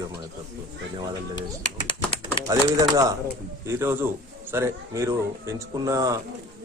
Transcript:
మా యొక్క ధన్యవాదాలు తెలియజేస్తున్నాం. అదేవిధంగా ఈరోజు సరే మీరు ఎంచుకున్న.